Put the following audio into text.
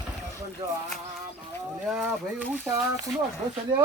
સરપંચ જો આ મારો. અલ્યા ભાઈ, એવું છે, આ કોનો અડ્ડો છે લ્યા?